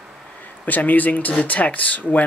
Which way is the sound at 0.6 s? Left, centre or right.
Left.